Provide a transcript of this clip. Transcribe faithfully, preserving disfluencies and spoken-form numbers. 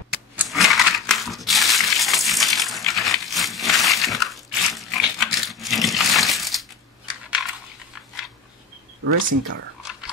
Racing car.